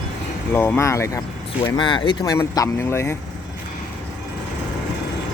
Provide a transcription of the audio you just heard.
หล่อมากเลยครับ สวยมาก เอ๊ะทำไมมันต่ำอย่างเลยฮะ